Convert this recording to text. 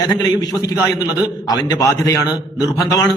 വേദങ്ങളെയും വിശ്വസിക്കുക എന്നുള്ളത് അവന്റെ ബാധ്യതയാണ്, നിർബന്ധമാണ്.